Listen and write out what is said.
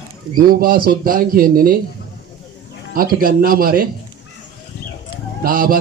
Duuba soddaan kennine akka gannaa mare dhaaba.